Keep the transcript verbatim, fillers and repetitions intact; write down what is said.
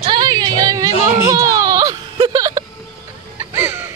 Ay, ay, ay, me mojó.